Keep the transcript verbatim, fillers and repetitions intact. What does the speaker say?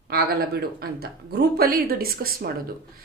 ಆಗಲ್ಲ ಬಿಡು ಅಂತ ಗ್ರೂಪಲ್ಲಿ ಇದು ಡಿಸ್ಕಸ್ ಮಾಡೋದು.